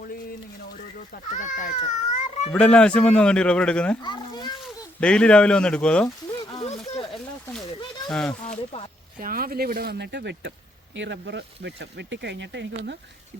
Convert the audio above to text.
മുകളിൽ ഇങ്ങനെ ഓരോരോ തട്ട് തട്ടായിട്ട്. ഇവിടെ എല്ലാം ആവശ്യം വന്നു ഈ റബ്ബർ എടുക്കുന്നത്? ഡെയിലി രാവിലെ വന്ന് എടുക്കുമോ അതോ? ആ, മിക്ക എല്ലാ ദിവസവും വരും. ആ. രാവിലെ ഇവിടെ വന്നിട്ട് വെട്ടും, ഈ റബ്ബർ വെട്ടും. വെട്ടിക്കഴിഞ്ഞിട്ട് എനിക്ക് തോന്നുന്നു.